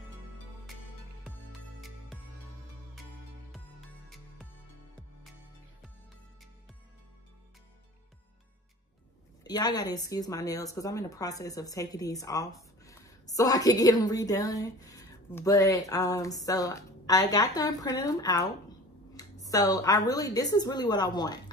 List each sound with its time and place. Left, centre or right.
1.2 s music: centre
9.4 s a woman's voice: centre
19.4 s a woman's voice: centre